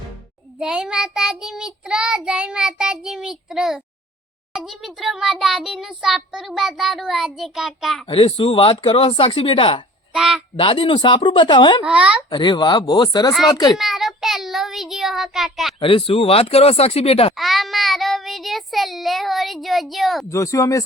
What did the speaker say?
જય માતાજી મિત્રો, જય માતાજી મિત્રો. માતાજી મિત્રો, મારા દાદીનું સાપરું બતાડું આજે કાકા. અરે, શું વાત કરો છો સાક્ષી બેટા? તા. દાદીનું સાપરું બતાવો એમ? હા. અરે વાહ, બહુ સરસ વાત કરી. આજે મારો પહેલો વિડીયો હો કાકા. અરે, શું વાત કરો સાક્ષી બેટા? આ મારો વિડીયો છેલ્લે હોરી જોજો. જોશું અમે.